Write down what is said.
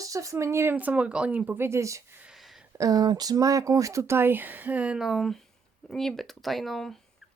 Jeszcze w sumie nie wiem, co mogę o nim powiedzieć. Czy ma jakąś tutaj, no, niby tutaj, no.